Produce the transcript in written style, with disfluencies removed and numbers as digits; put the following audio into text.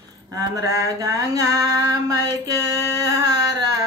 हमरा गंगा माई के हरा।